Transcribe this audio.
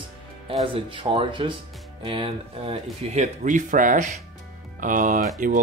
As it charges, and if you hit refresh, it will